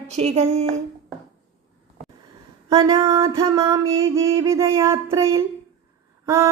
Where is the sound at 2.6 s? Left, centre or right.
Centre.